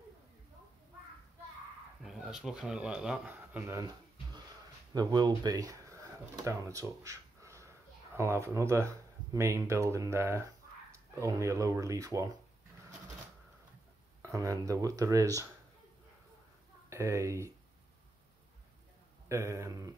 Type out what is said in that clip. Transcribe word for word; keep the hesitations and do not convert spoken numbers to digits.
Yeah, let's look at it like that, and then there will be, down a touch, I'll have another main building there, but only a low relief one. And then there, there is a um,